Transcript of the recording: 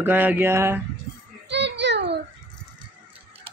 लगाया गया है।